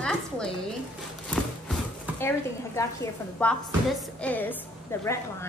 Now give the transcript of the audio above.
Lastly, everything I got here from the box. This is the red line.